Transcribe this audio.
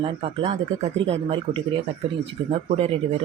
பார்க்கலாம். அதுக்கு கத்திரிக்காய் இந்த மாதிரி குட்டி குட்டியாக கட் பண்ணி வச்சுக்கோங்க. கூட 2 பேர்.